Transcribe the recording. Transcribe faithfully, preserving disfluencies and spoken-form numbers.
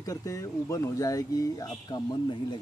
करते उबन हो जाएगी, आपका मन नहीं लगेगा।